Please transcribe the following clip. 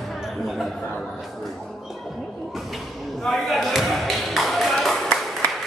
We might have a foul on three.